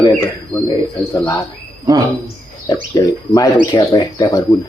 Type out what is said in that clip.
เลยแต่มันไอ้สันสลา แต่ไม้ต้องแคบไป แต่ผัดพุ่น